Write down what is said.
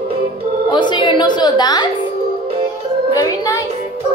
Also, your nose will dance? Very nice.